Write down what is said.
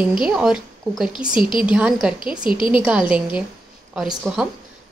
देंगे और कुकर की सीटी ध्यान करके सीटी निकाल देंगे और इसको हम।